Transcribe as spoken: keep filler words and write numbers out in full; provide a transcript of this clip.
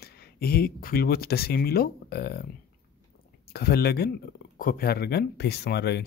ይሄ QuillBot ደስ የሚለው ከፈለግን ኮፒ አድርገን paste ማድረግ።